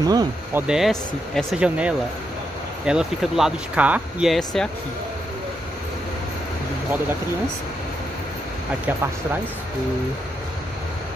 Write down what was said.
Irmã, ODS, essa janela, ela fica do lado de cá e essa é aqui. De roda da criança. Aqui a parte de trás. O...